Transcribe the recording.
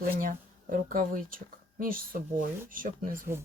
Рукавичок між собою, щоб не згубити.